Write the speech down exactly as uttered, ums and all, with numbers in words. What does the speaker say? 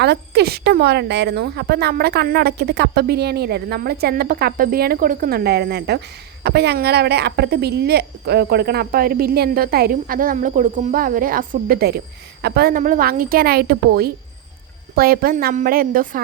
അതൊക്കെ ഇഷ്ടം പോലെ ഉണ്ടായിരുന്നു. അപ്പം നമ്മുടെ കണ്ണുടക്കിയത് കപ്പ ബിരിയാണിയിലായിരുന്നു. നമ്മൾ ചെന്നപ്പോൾ കപ്പ ബിരിയാണി കൊടുക്കുന്നുണ്ടായിരുന്നു കേട്ടോ. അപ്പോൾ ഞങ്ങളവിടെ അപ്പുറത്ത് ബില്ല് കൊടുക്കണം. അപ്പോൾ അവർ ബില്ല് എന്തോ തരും, അത് നമ്മൾ കൊടുക്കുമ്പോൾ അവർ ആ ഫുഡ് തരും. അപ്പോൾ അത് നമ്മൾ വാങ്ങിക്കാനായിട്ട് പോയി. പോയപ്പം നമ്മുടെ എന്തോ.